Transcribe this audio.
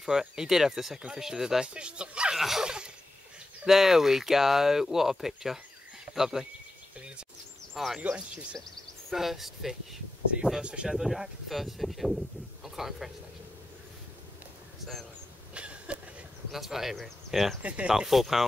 For it. He did have the second fish of the day. There we go. What a picture. Lovely. Alright. You got to introduce it. First fish. Is it your first fish ever, Jack? First fish ever. I'm quite impressed actually. So, like, that's about it really. Yeah, about 4 pounds.